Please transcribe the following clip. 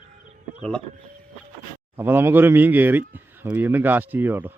കൊള്ളാം. അപ്പോൾ നമുക്കൊരു മീൻ കയറി, വീണ്ടും കാസ്റ്റ് ചെയ്യുക കേട്ടോ.